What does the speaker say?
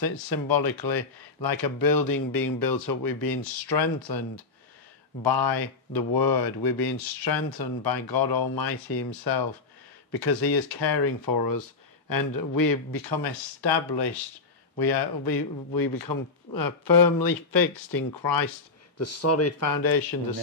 Symbolically, like a building being built up, we're being strengthened by the Word. We're being strengthened by God Almighty Himself, because He is caring for us, and we become established. We become firmly fixed in Christ, the solid foundation, the